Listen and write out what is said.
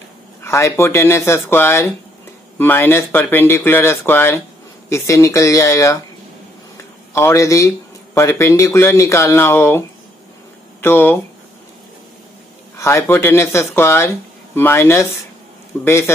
Hypotenuse square minus perpendicular square, इससे निकल जाएगा। और यदि परपेंडिकुलर निकालना हो तो hypotenuse square minus base.